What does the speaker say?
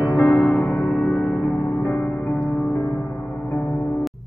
(no speech)